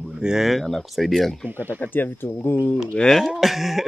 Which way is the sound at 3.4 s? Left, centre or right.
Centre.